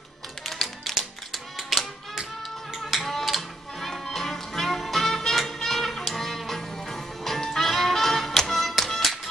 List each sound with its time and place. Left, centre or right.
0.5 s tap: centre
0.9 s music: centre